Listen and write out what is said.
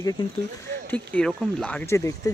কিন্তু ঠিক এরকম লাগছে দেখতে।